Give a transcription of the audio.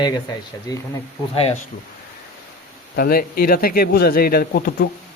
গেছে আইসা যে এখানে কোথায় আসলো। তাহলে এটা থেকে বোঝা যায় এটা কতটুক।